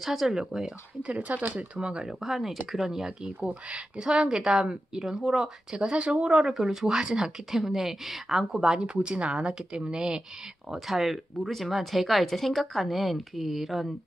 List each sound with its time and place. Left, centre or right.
0.0 s speech: centre
1.0 s speech: right
1.8 s speech: right
2.2 s speech: centre
3.3 s speech: right
4.0 s speech: right
5.9 s speech: right
6.3 s speech: centre
8.5 s speech: centre
10.7 s speech: centre